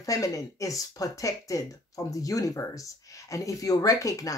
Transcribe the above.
Feminine is protected from the universe. And if you recognize